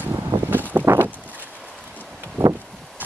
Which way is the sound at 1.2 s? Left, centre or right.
Right.